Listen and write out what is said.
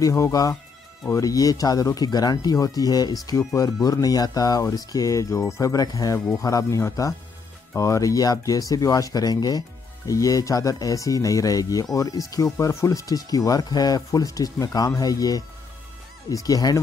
होगा और ये चादरों की गारंटी होती है, इसके ऊपर बुर नहीं आता और इसके जो फैब्रिक है वो ख़राब नहीं होता। और ये आप जैसे भी वॉश करेंगे ये चादर ऐसी नहीं रहेगी। और इसके ऊपर फुल स्टिच की वर्क है, फुल स्टिच में काम है ये। इसकी हैंड।